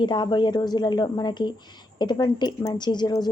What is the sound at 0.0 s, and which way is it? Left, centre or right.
Speech, centre.